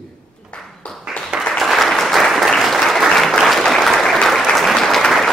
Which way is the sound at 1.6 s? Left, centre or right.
Centre.